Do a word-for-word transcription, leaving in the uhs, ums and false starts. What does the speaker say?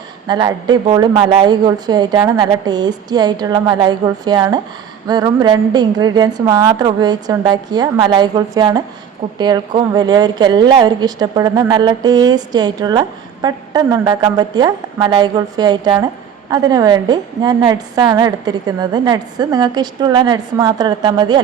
നല്ല അടിപൊളി മലായി കുൾഫി ആയിട്ടാണ്. നല്ല ടേസ്റ്റി ആയിട്ടുള്ള മലായി കുൾഫിയാണ്. വെറും രണ്ട് ഇൻഗ്രീഡിയൻസ് മാത്രം ഉപയോഗിച്ചുണ്ടാക്കിയ മലായി കുൾഫിയാണ്. കുട്ടികൾക്കും വലിയവർക്കും എല്ലാവർക്കും ഇഷ്ടപ്പെടുന്ന നല്ല ടേസ്റ്റി ആയിട്ടുള്ള പെട്ടെന്നുണ്ടാക്കാൻ പറ്റിയ മലായി കുൾഫി ആയിട്ടാണ്. അതിനു വേണ്ടി ഞാൻ നട്ട്സാണ് എടുത്തിരിക്കുന്നത്. നട്ട്സ് നിങ്ങൾക്ക് ഇഷ്ടമുള്ള നട്ട്സ് മാത്രം എടുത്താൽ മതി.